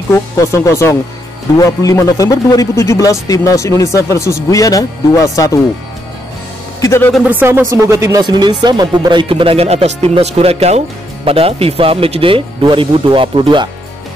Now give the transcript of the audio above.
0-0. 25 November 2017, Timnas Indonesia versus Guyana 2-1. Kita doakan bersama semoga Timnas Indonesia mampu meraih kemenangan atas Timnas Curacao pada FIFA Matchday 2022.